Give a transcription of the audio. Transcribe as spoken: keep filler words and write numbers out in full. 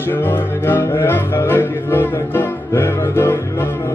ואחרי ככלות הכל, לבדו ימלוך.